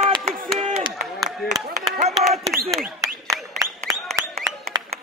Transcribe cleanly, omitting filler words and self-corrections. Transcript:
On, Dixon! Come on, Dixon!